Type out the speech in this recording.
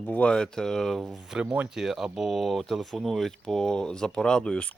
Бувають в ремонті або телефонують за порадою.